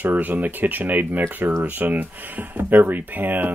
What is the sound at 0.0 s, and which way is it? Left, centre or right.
Speech, right.